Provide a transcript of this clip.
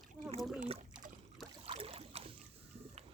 มันบ่มี